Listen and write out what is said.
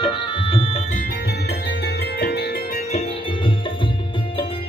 (no speech)